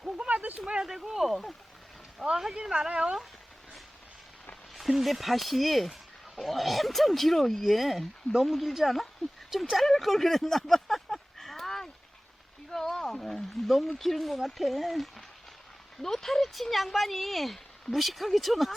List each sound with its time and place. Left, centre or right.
0.0 s a sound: right
0.9 s speech: centre
2.1 s speech: centre
4.7 s speech: centre
9.9 s cattle: centre
12.7 s speech: centre